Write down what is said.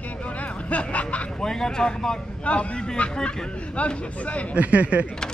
Can't go down. Well, you gotta talk about me being crooked. I'm just saying.